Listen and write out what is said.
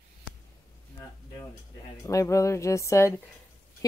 Not doing it, Daddy. My brother just said.